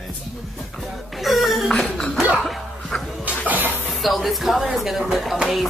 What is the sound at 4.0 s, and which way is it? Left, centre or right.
Speech, centre.